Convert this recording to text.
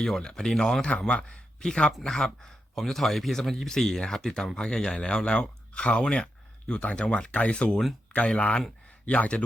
โยชน์แหละพอดีน้องถามว่าพี่ครับนะครับ ผมจะถอย P 2024นะครับ ติดตามพักใหญ่ๆแล้ว แล้วเขาเนี่ยอยู่ต่างจังหวัดไกลศูนย์ไกลร้าน อยากจะดู